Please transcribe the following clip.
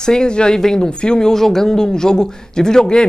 Seja aí vendo um filme ou jogando um jogo de videogame.